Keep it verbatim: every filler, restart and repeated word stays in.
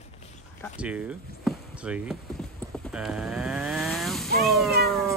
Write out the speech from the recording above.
Two, three, and four.